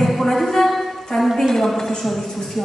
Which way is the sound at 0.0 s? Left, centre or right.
Centre.